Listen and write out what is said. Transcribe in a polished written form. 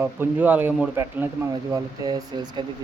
పుంజు అలాగే 3 పెట్టలను అయితే మనం అయితే వాళ్ళైతే సేల్స్కి అయితే.